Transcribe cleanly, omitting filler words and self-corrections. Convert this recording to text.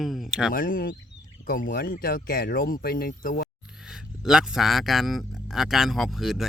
ครับ มันก็เหมือนจะแก่ลมไปในตัว รักษาอาการหอบหืดด้วย